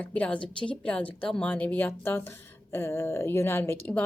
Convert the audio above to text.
Birazcık çekip birazcık daha maneviyattan yönelmek.